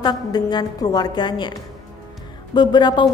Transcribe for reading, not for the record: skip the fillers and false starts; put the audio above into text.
Dengan keluarganya. Beberapa.